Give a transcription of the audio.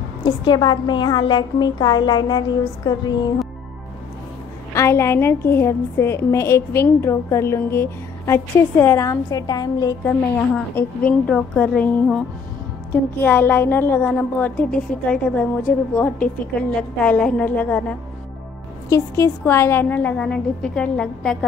इसके बाद मैं यहाँ लैक्मे का आईलाइनर यूज़ कर रही हूँ। आईलाइनर की हेल्प से मैं एक विंग ड्रॉ कर लूँगी। अच्छे से आराम से टाइम लेकर मैं यहाँ एक विंग ड्रॉ कर रही हूँ, क्योंकि आईलाइनर लगाना बहुत ही डिफ़िकल्ट है भाई। मुझे भी बहुत डिफ़िकल्ट लगता है आईलाइनर लगाना। किस किस को आईलाइनर लगाना डिफ़िकल्ट लगता है?